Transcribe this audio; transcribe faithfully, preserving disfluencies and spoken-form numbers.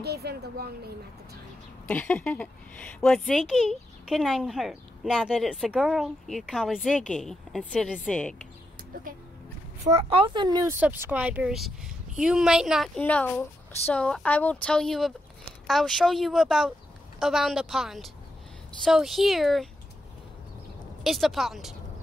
Gave him the wrong name at the time. Well, Ziggy could name her. Now that it's a girl, you call her Ziggy instead of Zig. Okay. For all the new subscribers, you might not know, so I will tell you, I will show you about around the pond. So here is the pond.